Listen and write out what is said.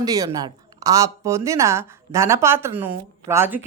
ఉన్నాడు. ఆ పొందిన ధనపాత్రను రాజుకి.